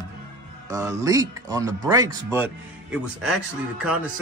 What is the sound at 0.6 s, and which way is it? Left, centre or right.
Speech, centre.